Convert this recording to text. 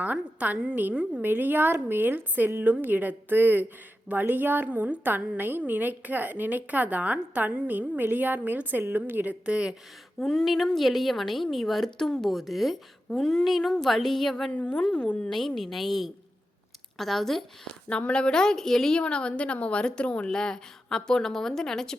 தன்னின் மெலியார் மேல் செல்லும் இடத்து. வலியார் முன் தன்னை நினைக்காதான் தன்னின் மெலியார் மேல் செல்லும் இடத்து. உன்னினும் எளியவனை நீ வருத்தும் போது உன்னினும் வலியவன் முன் உன்னை நினை. அதாவது நம்மளை விட எளியவனை வந்து நம்ம வருத்துறோம்ல, அப்போது நம்ம வந்து நினச்சி.